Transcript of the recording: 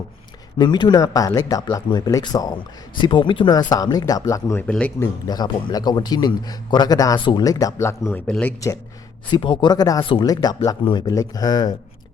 1 มิถุนา8เลขดับหลักหน่วยเป็นเลข 2 16 มิถุนา3เลขดับหลักหน่วยเป็นเลข1นะครับผมแล้วก็วันที่ 1 กรกฎาคม0เลขดับหลักหน่วยเป็นเลข 7 16 กรกฎาคม0เลขดับหลักหน่วยเป็นเลข 5